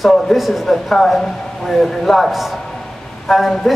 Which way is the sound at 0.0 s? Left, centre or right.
Centre.